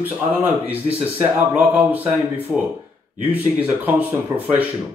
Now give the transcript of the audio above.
I don't know, is this a setup? Like I was saying before, Usyk is a constant professional.